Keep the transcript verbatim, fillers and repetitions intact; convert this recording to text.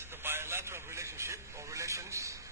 The bilateral relationship or relations.